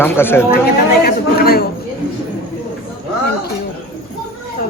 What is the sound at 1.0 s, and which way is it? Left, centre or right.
Speech, left.